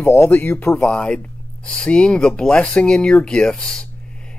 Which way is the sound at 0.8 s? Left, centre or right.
Centre.